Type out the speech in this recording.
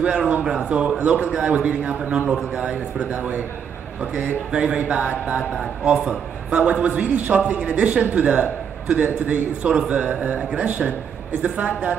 We are home ground. So a local guy was beating up a non-local guy, let's put it that way. Okay, very, very bad, bad, bad, awful. But what was really shocking, in addition to the sort of aggression, is the fact that